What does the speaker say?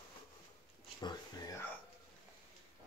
Smoke me out.